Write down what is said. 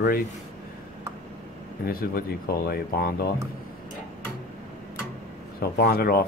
And this is what you call a bond off. So bond it off.